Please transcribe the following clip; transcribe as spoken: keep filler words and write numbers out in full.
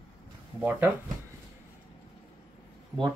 Bottom.